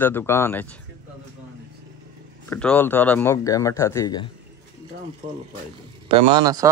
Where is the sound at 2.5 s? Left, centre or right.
Centre.